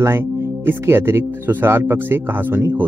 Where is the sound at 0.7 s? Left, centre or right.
Right.